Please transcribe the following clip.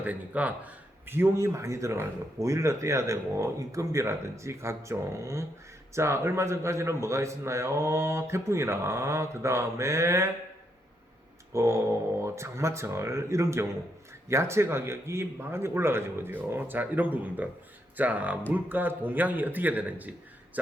되니까 비용이 많이 들어가는 거예요. 보일러 떼야 되고 인건비라든지 각종. 자, 얼마 전까지는 뭐가 있었나요? 태풍이나 그 다음에 장마철 이런 경우 야채 가격이 많이 올라가죠, 그죠? 자, 이런 부분들. 자, 물가 동향이 어떻게 되는지.